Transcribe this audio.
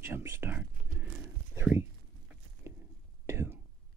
Jump start. 3, 2.